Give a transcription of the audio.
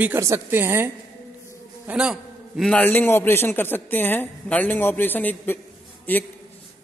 भी कर सकते हैं, है ना। नर्लिंग ऑपरेशन कर सकते हैं। नर्लिंग ऑपरेशन एक।